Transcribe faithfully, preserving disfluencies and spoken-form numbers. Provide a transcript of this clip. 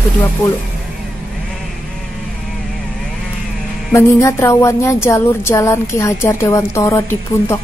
dua puluh. Mengingat rawannya jalur Jalan Ki Hajar Dewantoro di Buntok.